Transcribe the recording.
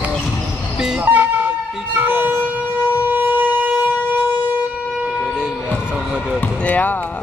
Piip, piiksub peale. See oli eelmine aasta samamoodi, vaata. Jaa.